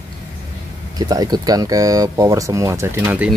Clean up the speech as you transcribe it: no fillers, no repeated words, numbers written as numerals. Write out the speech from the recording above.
Kita ikutkan ke power semua. Jadi nanti ini.